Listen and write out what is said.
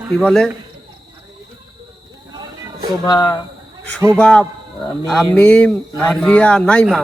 কি বলে, শোভা, শোভা, মিম আর রিয়া, নাইমা।